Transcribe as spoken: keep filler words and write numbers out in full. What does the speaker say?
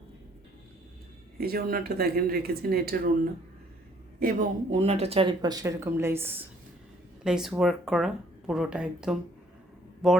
এই যে ওড়নাটা দেখেন রেখেছি, নেটের ওড়না, এবং ওড়নাটা চারিপাশে এরকম less less work করা, পুরোটা একদম।